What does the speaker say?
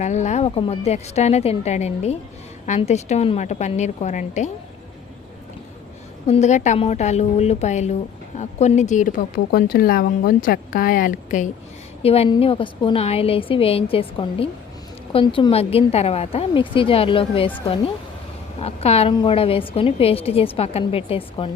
అలా ఒక ముద్ద ఎక్స్ట్రానే తింటాడండి, అంత ఇష్టం అనమాట పన్నీర్ కూర అంటే. ముందుగా టమోటాలు, ఉల్లిపాయలు, కొన్ని జీడిపప్పు, కొంచెం లవంగం, చెక్క, యాలక్కాయ ఇవన్నీ ఒక స్పూన్ ఆయిల్ వేసి వేయించేసుకోండి. కొంచెం మగ్గిన తర్వాత మిక్సీ జార్లోకి వేసుకొని కారం కూడా వేసుకొని పేస్ట్ చేసి పక్కన పెట్టేసుకోండి.